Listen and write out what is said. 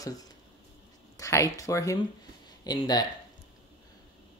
Tight for him in that.